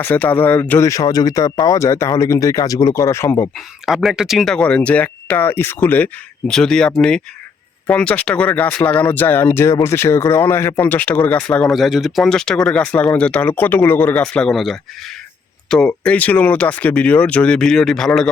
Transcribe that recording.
আছে, তাদের যদি সহযোগিতা পাওয়া যায় তাহলে কিন্তু এই কাজগুলো করা সম্ভব। আপনি একটা চিন্তা করেন যে একটা স্কুলে যদি আপনি 50টা করে গাছ লাগানো যায়, আমি যেভাবে বলছি সেভাবে করে অনায়াসে 50টা করে গাছ লাগানো যায়। যদি 50টা করে গাছ লাগানো যায় তাহলে কতগুলো করে গাছ লাগানো যায়? তো এই ছিল মূলত আজকে ভিডিও। যদি ভিডিওটি ভালো লাগে।